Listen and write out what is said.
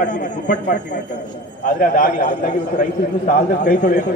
ಮಾಡ್ತೀವಿ, ದುಪ್ಪಟ್ಟು ಮಾಡ್ತೀವಿ ಅಂತ. ಆದ್ರೆ ಅದಾಗಲ್ಲ. ಬದಲಾಗಿ ಇವತ್ತು ರೈತರು ಸಾಲದಲ್ಲಿ ಕೈ ತೊಳೆಯಬೇಕು.